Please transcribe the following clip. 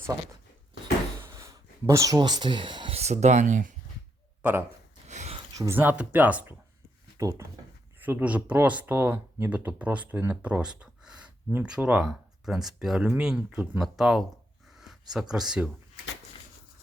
Passat B6 в седані. Вперед. Щоб зняти пясту тут. Все дуже просто, нібито просто і не просто. Німчура, в принципі, алюміній, тут метал, все красиво.